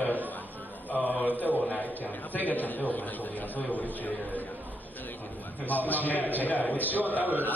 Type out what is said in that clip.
对我来讲，这个奖对我蛮重要，所以我就觉得，好，期待期待，我希望待会。